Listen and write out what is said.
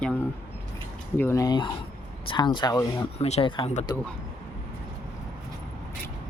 ยัง อยู่ใน ข้างเสาอยู่ครับ ไม่ใช่ข้างประตู